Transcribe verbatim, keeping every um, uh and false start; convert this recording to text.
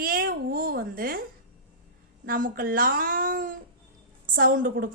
ஊ வந்து நமக்கு long sound கொடுக்கும்.